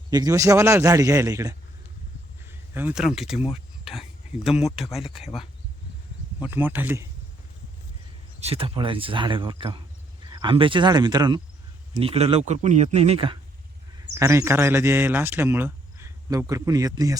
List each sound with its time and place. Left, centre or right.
0.1 s speech: centre
2.5 s a sound: centre
3.3 s speech: centre
4.8 s speech: centre
6.4 s speech: centre
8.4 s speech: centre